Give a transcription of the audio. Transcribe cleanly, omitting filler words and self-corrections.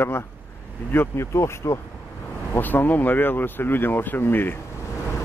Идет не то, что в основном навязывается людям во всем мире.